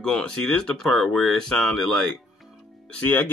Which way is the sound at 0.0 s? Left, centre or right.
Centre.